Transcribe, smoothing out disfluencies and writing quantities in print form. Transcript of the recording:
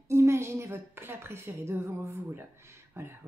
Imaginez votre plat préféré devant vous, là. Voilà.